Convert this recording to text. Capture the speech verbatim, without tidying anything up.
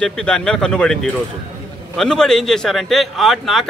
చెప్పి దాని మీద కన్నుబడింది. ఈరోజు కన్నుబడి ఏం చేశారంటే ఆ.